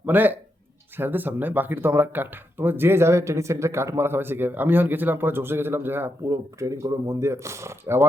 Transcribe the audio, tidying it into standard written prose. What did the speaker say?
মানে স্যারদের সামনে, বাকিটা তো আমরা কাট, তোমার যে যাবে ট্রেনিং সেন্টারে কাট মারা সবাই শিখে। আমি যখন গেছিলাম পুরো জোশে গেছিলাম যে হ্যাঁ পুরো ট্রেনিং করবো মন দিয়ে। অ্যাওয়ার্ড।